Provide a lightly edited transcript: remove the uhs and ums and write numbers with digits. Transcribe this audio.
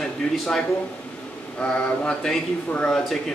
Duty cycle. I want to thank you for taking